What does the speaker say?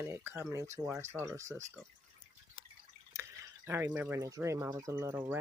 Coming into our solar system. I remember in a dream I was a little